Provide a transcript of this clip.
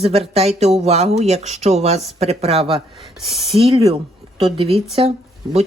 Звертайте увагу, якщо у вас приправа з сіллю, то дивіться, будьте.